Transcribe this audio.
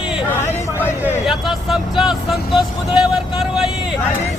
याचा समचा संतोष कुदळेवर कारवाई.